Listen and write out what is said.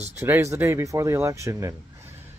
Today's the day before the election, and